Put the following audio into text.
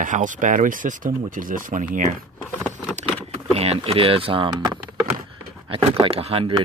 House battery system, which is this one here. And it is, I think like 100.